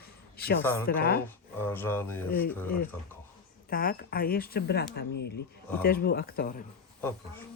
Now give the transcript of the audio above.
Siostra. Pisarką, a Jean jest aktorką. Tak, a jeszcze brata mieli i też był aktorem. O proszę.